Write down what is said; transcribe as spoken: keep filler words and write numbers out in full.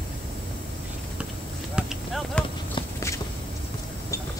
Help, help.